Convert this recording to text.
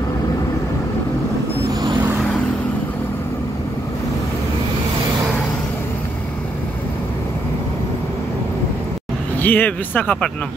ये है विशाखापट्टनम।